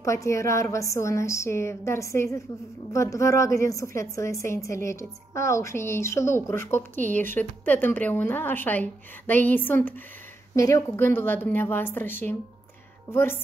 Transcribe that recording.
Poate rar vă sună, dar vă roagă din suflet să înțelegeți. Au și ei și lucru, și copii, și tot împreună, așa e. Dar ei sunt mereu cu gândul la dumneavoastră și vor.